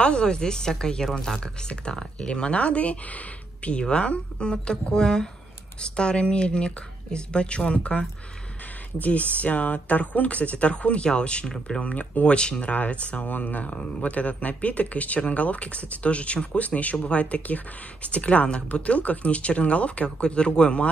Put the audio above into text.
Сразу здесь всякая ерунда, как всегда. Лимонады, пиво, вот такое, старый мельник из бочонка. Здесь тархун, кстати, тархун я очень люблю, мне очень нравится он, вот этот напиток из черноголовки, кстати, тоже очень вкусный. Еще бывает в таких стеклянных бутылках, не из черноголовки, а какой-то другой